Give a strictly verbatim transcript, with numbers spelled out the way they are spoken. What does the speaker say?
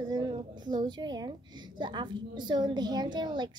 Then close your hand. So after, so in the hand like.